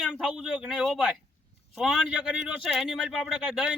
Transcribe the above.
એમ થવું જોઈએ કે નહીં હો ભાઈ, સોહાણ જે કરી રહ્યો છે એની મારી આપણે કઈ દહીં.